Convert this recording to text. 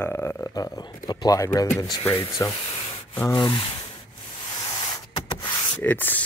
applied rather than sprayed. So it's